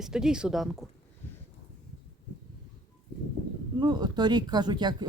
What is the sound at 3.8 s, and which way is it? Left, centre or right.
Speech, centre.